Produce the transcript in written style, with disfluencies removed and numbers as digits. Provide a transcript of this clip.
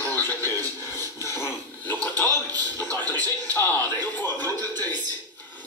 Nu ko tad? Nu kā tad citādi? Nu ko, nu? Ko tu teici?